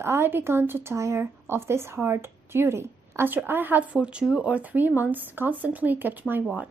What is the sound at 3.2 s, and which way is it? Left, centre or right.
Speech, right.